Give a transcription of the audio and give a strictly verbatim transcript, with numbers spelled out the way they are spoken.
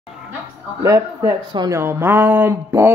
Left sex on your mom, boy.